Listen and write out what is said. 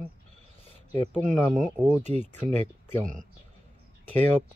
예, 뽕나무 오디 균핵병, 개엽.